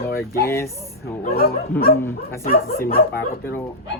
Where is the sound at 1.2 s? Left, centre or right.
Left.